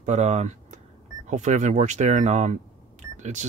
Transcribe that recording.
But hopefully everything works there, and it's